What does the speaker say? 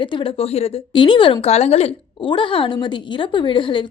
கிடைத்துவிடப் போகிறது? இனி வரும் காலங்களில் ஊடக அனுமதி இறப்பு வீடுகளில்.